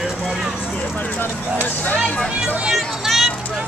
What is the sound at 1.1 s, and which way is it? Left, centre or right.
Speech, left.